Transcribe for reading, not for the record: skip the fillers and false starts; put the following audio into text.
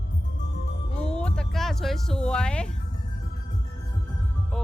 อู้ตะกร้าสวยๆ โอ